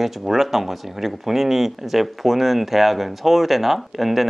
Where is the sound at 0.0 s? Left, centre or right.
Centre.